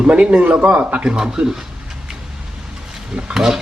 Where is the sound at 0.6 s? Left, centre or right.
Right.